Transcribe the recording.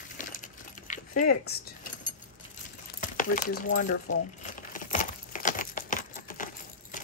Fixed, which is wonderful.